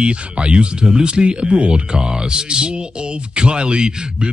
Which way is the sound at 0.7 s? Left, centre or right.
Right.